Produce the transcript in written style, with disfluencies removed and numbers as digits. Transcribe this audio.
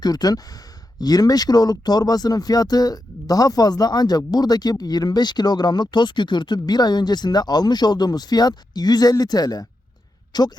Kükürtün 25 kiloluk torbasının fiyatı daha fazla ancak buradaki 25 kilogramlık toz kükürtü bir ay öncesinde almış olduğumuz fiyat 150 TL. Çok